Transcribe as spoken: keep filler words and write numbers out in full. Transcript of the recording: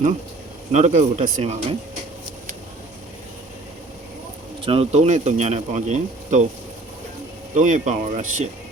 နော်နောက်တစ်ကတ်ကိုထပ်ဆင်းပါမယ်ကျွန်တော်တို့သုံးနဲ့သုညနဲ့ပေါင်းခြင်းသုံး သုံးရဲ့ပါဝါကရှစ်။